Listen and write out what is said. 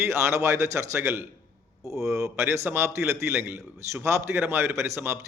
ഈ ആണവായുധ ചർച്ചകൾ പരിസമാപ്തിയിലെത്തിയില്ലെങ്കിൽ, ശുഭാപ്തികരമായ ഒരു പരിസമാപ്തി.